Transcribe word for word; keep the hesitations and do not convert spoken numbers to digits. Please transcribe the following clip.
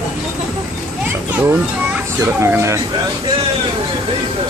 Is dat te doen? Ik zie ook nog een...